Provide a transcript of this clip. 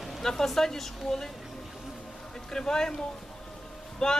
На фасаді школи відкриваємо.